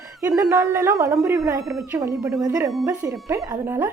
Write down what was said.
இந்த நாள்லலாம் வலம்புரி விநாயகர் வச்சு வழிபடுவது ரொம்ப சிறப்பு. அதனால்